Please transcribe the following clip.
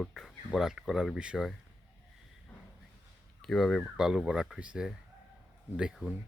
ভরাট করার বিষয়, কিভাবে বালু ভরাট হয়েছে দেখুন।